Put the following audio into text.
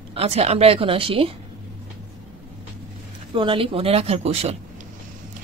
আচ্ছা, আমরা এখন আসি প্রণালী মনে রাখার কৌশল।